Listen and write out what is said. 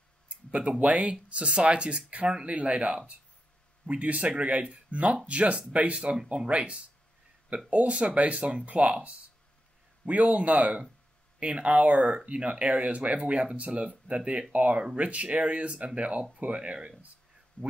But the way society is currently laid out, we do segregate not just based on race, but also based on class. We all know in our areas, wherever we happen to live, that there are rich areas and there are poor areas.